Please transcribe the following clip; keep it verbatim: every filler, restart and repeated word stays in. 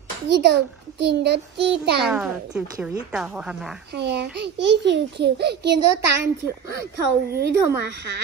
呢度見到啲彈條橋呢度係咪啊？係啊，呢條橋見到彈條頭魚同埋蟹。